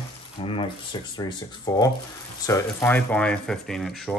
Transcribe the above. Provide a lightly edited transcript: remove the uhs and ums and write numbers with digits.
I'm like 6'3", 6'4". So if I buy a 15-inch short